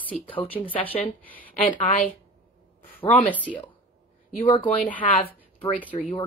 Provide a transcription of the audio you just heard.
seat coaching session, and I promise you, you are going to have breakthrough. You are